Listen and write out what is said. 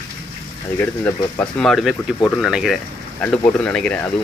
அதுக்கடுத்து இந்த பசு மாடுமே குட்டி போட்டுருன்னு நினைக்கிறேன், கண்டு போட்டுருன்னு நினைக்கிறேன். அதுவும்.